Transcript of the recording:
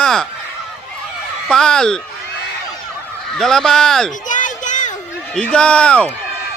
Pal. Jalan, Pal. Hijau, hijau. Hijau.